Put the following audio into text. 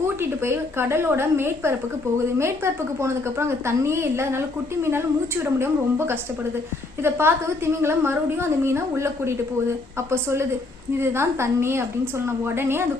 கூட்டிட்டு போய் கடலோட மேற்பரப்புக்கு போகுது. மேற்பரப்புக்கு போனதுக்கு அப்புறம் அங்க தண்ணியே இல்லை. அதனால குட்டி மீனால மூச்சு விட முடியாம ரொம்ப கஷ்டப்படுது. இதை பார்த்து திமிங்கலம் மறுபடியும் அந்த மீனை உள்ள கூட்டிட்டு போகுது. அப்ப சொல்லுது, இதுதான் தண்ணி அப்படின்னு சொன்ன உடனே அந்த